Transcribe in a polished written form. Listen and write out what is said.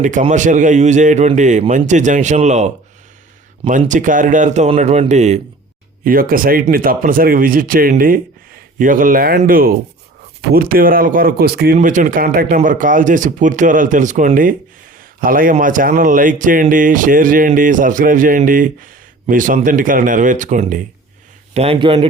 కమర్షియల్గా యూజ్ అయ్యేటువంటి మంచి జంక్షన్లో మంచి కారిడార్తో ఉన్నటువంటి ఈ యొక్క సైట్ని తప్పనిసరిగా విజిట్ చేయండి. ఈ యొక్క ల్యాండ్ పూర్తి వివరాల కొరకు స్క్రీన్ మీద contact number call చేసి పూర్తి వివరాలు తెలుసుకోండి. అలాగే మా ఛానల్ లైక్ చేయండి, షేర్ చేయండి, సబ్స్క్రైబ్ చేయండి. మీ సొంత ఇంటి కల నెరవేర్చుకోండి. Thank you అండి.